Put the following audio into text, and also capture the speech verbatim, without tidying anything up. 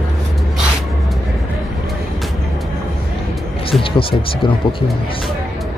Se a gente consegue segurar um pouquinho mais.